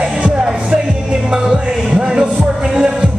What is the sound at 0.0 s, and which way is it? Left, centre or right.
Music, right.